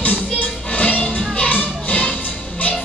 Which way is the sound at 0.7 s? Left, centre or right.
Left.